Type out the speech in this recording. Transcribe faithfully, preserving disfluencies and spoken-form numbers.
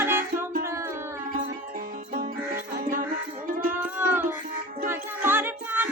রে তোমরা কুঞ্জ সাজাও গো, আজ আমার প্রাণ।